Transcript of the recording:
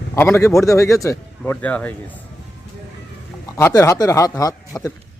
আপনার কি ভোট দেওয়া হয়ে গেছে? ভোট দেওয়া হয়ে গেছে। হাতের হাতের হাত হাত হাতের।